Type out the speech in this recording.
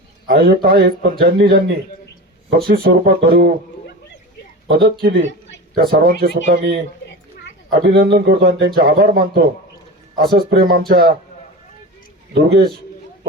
आयोजक तर आहेच, पण ज्यांनी ज्यांनी बक्षीस स्वरूपात भरीव मदत केली त्या सर्वांचे सुद्धा मी अभिनंदन करतो आणि त्यांचे आभार मानतो. असंच प्रेम आमच्या दुर्गेश.